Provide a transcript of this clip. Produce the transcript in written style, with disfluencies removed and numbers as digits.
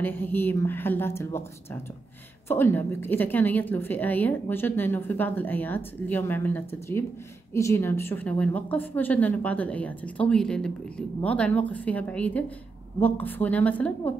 عليها هي محلات الوقف تاعته. فقلنا إذا كان يتلو في آية، وجدنا أنه في بعض الآيات، اليوم عملنا التدريب، إجينا شفنا وين وقف، وجدنا أنه بعض الآيات الطويلة اللي مواضع الموقف فيها بعيدة وقف هنا مثلا.